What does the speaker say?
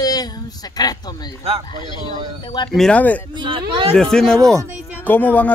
Es un secreto, me dijo. Mira, ve, decime vos, ¿cómo van a